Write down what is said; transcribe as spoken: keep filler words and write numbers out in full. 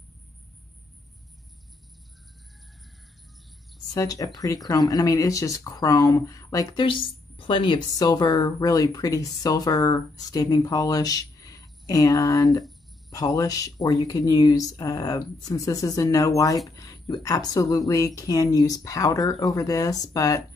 Such a pretty chrome. And I mean, it's just chrome. Like there's plenty of silver, really pretty silver stamping polish and polish, or you can use, uh, since this is a no wipe, you absolutely can use powder over this, but